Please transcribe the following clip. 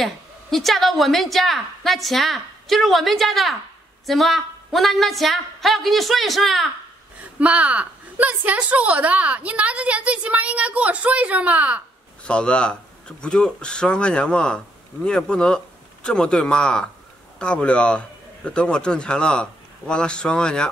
你嫁到我们家，那钱就是我们家的，怎么我拿你那钱还要跟你说一声呀？妈，那钱是我的，你拿之前最起码应该跟我说一声吧。嫂子，这不就10万块钱吗？你也不能这么对妈，大不了这等我挣钱了，我把那10万块钱。